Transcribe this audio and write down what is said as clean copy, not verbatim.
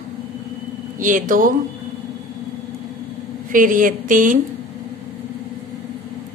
ये 2, फिर ये 3।